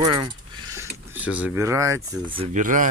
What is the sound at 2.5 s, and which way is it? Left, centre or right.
Speech, right.